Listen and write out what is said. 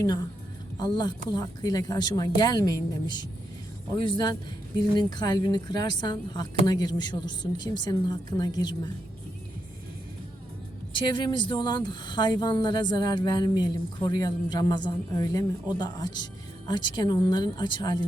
Günah. Allah kul hakkıyla karşıma gelmeyin demiş. O yüzden birinin kalbini kırarsan hakkına girmiş olursun. Kimsenin hakkına girme. Çevremizde olan hayvanlara zarar vermeyelim, koruyalım. Ramazan öyle mi? O da aç. Açken onların aç halini